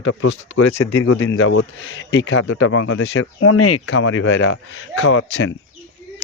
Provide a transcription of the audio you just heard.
প্রস্তুত করেছে দীর্ঘদিন যাবৎ। এই খাদ্যটা বাংলাদেশের অনেক খামারি ভাইরা খাওয়াচ্ছেন।